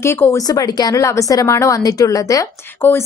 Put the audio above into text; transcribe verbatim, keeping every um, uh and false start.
ഈ കോഴ്സ് പഠിക്കാനുള്ള അവസരമാണ് വന്നിട്ടുള്ളത്. കോഴ്സ്.